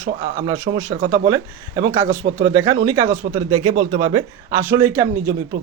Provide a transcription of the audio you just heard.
আপনার সমস্যার কথা বলেন এবং কাগজপত্র দেখান, উনি কাগজপত্র দেখে বলতে পারবে আসলে কি আপনি জমির।